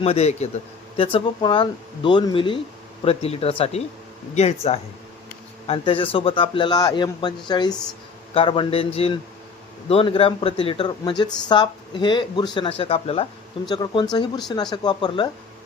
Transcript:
मध्ये एक येतं, त्याचं पण पुन्हा 2 मिली प्रति लिटरसाठी घ्यायचं आहे. आणि त्याच्यासोबत आपल्याला M45 carbendazim 2 gram प्रति लिटर, म्हणजेच साप हे बुरशीनाशक आपल्याला तुमच्याकडे कोणचंही बुरशीनाशक वापरलं.